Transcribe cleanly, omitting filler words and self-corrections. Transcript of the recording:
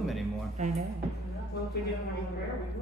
Anymore. I know. Well, if we did morning prayer, we